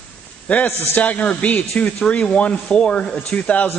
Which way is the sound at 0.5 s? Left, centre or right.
Left.